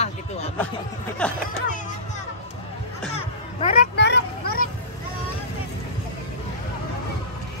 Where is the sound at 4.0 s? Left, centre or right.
Left.